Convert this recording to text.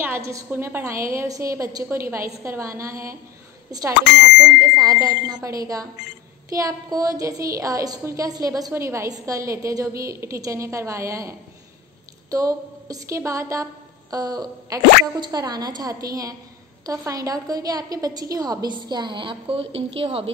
आज स्कूल में पढ़ाया गया उसे बच्चे को रिवाइज़ करवाना है। स्टार्टिंग में आपको उनके साथ बैठना पड़ेगा। फिर आपको जैसे स्कूल का सिलेबस वो रिवाइज़ कर लेते हैं जो भी टीचर ने करवाया है, तो उसके बाद आप एक्स्ट्रा कुछ कराना चाहती हैं तो आप फाइंड आउट करो कि आपके बच्चे की हॉबीज़ क्या हैं, आपको इनकी हॉबीज़।